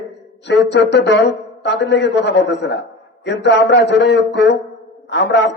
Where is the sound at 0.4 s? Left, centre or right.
Left.